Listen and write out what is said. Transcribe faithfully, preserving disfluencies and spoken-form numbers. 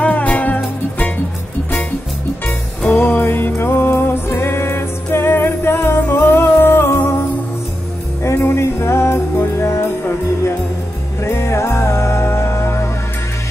Hoy nos despertamos en unidad con la familia real.